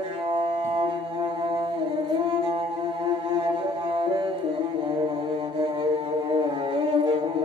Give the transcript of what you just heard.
(no speech)